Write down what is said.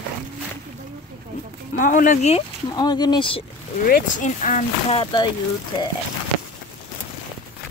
Mao lagi, mao gyud ni rich in antibiotic.